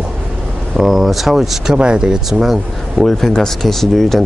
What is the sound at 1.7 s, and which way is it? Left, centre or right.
Speech, centre.